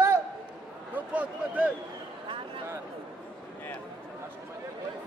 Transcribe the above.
Não pode perder.